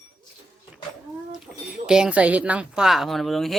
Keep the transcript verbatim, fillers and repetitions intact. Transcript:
แกงใส่เห็ดนางฟ้าพอนะบ่ลงเฮ็ด